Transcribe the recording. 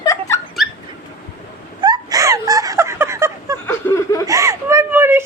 ভাই।